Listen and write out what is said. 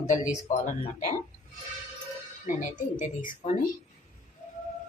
ముద్దలు తీసుకోవాలన్నమాట. నేనైతే ఇంత తీసుకొని.